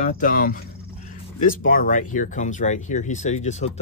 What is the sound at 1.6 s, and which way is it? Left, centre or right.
Speech, left.